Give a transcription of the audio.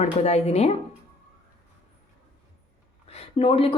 ಮಾಡ್ಕೋತಾ ಇದ್ದೀನಿ. ನೋಡಲಿಕ್ಕೂ.